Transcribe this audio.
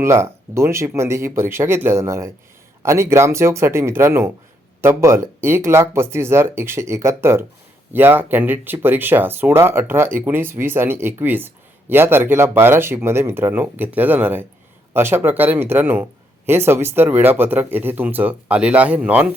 ला दोन शिफ्टमध्ये ही परीक्षा घेतल्या जाणार आहे. आणि ग्रामसेवकसाठी मित्रांनो, तब्बल 1,35,171 या कॅन्डिडेटची परीक्षा 16, 18, 19, 20 आणि 21 या तारखेला 12 शिफ्टमध्ये मित्रांनो घेतल्या जाणार आहे. अशा प्रकारे मित्रांनो, हे सविस्तर वेळापत्रक येथे तुमचं आलेलं आहे. नॉन.